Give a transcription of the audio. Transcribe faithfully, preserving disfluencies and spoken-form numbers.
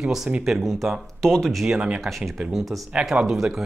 Que você me pergunta todo dia na minha caixinha de perguntas. É aquela dúvida que eu